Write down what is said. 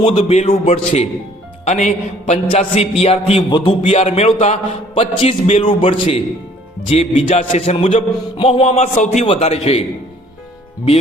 14 Belur bird છે અને 85 પીઆરથી વધુ પીઆર મેળવતા 25 બેલુર બર્ડ છે, જે બીજા સેશન મુજબ મહુવામાં સૌથી વધારે છે.